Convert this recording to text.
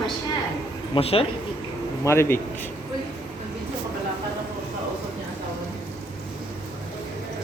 Mashal? Marivic. Uy, nag-video ka pala. Akala ko kausap niya asawa niya.